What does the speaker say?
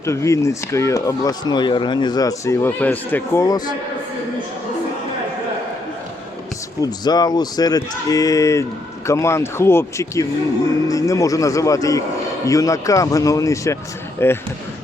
Вінницької обласної організації ВФСТ «Колос» з футзалу серед команд хлопчиків, не можу називати їх юнаками, але вони ще.